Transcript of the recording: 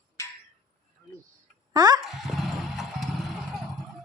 Ha?